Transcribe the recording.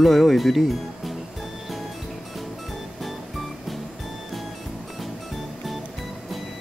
몰라요, 애들이.